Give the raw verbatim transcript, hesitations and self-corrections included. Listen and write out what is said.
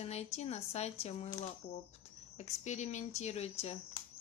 Найти на сайте Мыло Опт. Экспериментируйте.